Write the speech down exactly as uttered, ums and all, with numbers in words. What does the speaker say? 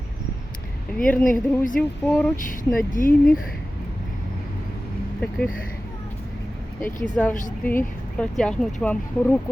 Вірних друзів поруч, надійних, таких, які завжди протягнуть вам руку.